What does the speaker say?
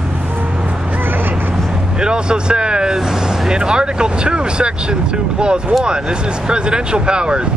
It also says in Article 2, Section 2, Clause 1, this is presidential powers.